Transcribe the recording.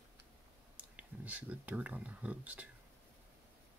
You can see the dirt on the hooves too.